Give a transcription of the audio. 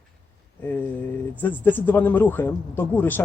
Zdecydowanym ruchem do góry.